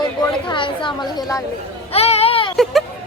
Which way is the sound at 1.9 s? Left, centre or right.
Centre.